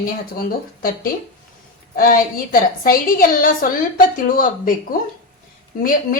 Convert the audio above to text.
ಎಣ್ಣೆ ಹಚ್ಕೊಂಡು ತಟ್ಟಿ ಈ ಥರ ಸೈಡಿಗೆಲ್ಲ ಸ್ವಲ್ಪ ತೆಳುವಾಗಬೇಕು.